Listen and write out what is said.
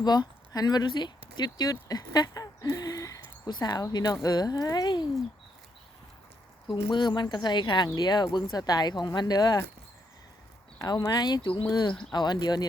บ่หันมาดูสิ จุดจุด ผู้สาวพี่น้องเอ๋ย ถุงมือมันก็ใส่ข้างเดียวเบิ่งสไตล์ของมันเด้อ เอาไหมถุงมือ เอาอันเดียวนี่